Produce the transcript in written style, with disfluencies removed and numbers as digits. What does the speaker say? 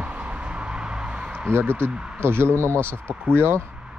Jak jŏ ta zielōnŏ masa wpakuja,